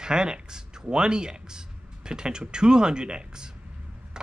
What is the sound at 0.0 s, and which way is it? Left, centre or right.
Speech, right.